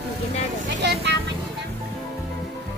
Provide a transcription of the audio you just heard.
หนูกินได้เลย แล้วเดินตามมานี่นะ